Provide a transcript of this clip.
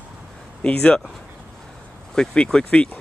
Knees up. Quick feet, quick feet.